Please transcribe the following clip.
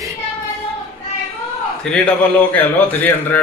300 कह लो, 300।